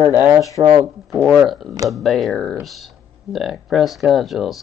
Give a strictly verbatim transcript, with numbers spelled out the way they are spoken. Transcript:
Astro for the Bears. Dak Prescott, Joel.